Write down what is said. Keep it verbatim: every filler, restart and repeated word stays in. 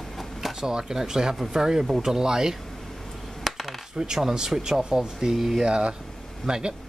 So I can actually have a variable delay between switch on and switch off of the uh, magnet.